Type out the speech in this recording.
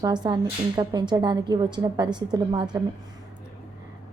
విశ్వాసాన్ని ఇంకా పెంచడానికి వచ్చిన పరిస్థితులు మాత్రమే.